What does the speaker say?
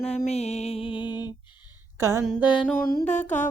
கந்தனுண்டு.